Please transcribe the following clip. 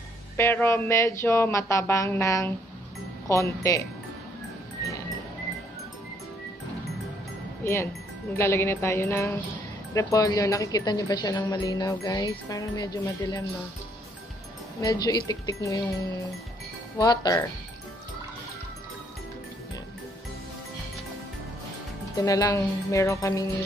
Pero medyo matabang ng konti. Ayan. Ayan. Maglalagay na tayo ng repolyo. Nakikita nyo ba siya ng malinaw, guys? Parang medyo madilim, no? Medyo itiktik mo yung water. Ayan. Ito na lang, meron kaming